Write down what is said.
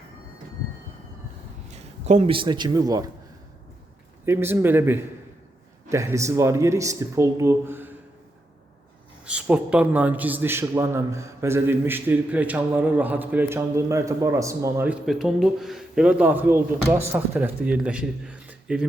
Kombisinə kimi var. Evimizin belə bir dəhlizi var. Yeri istipoldur. Spotlarla, gizli işıqlarla bəzədilmişdir. Pilləkənləri rahat pilləkəndir. Mərtəbə arası monolit betondur. Evə daxil olduqda sağ tərəfdə yerləşir evin.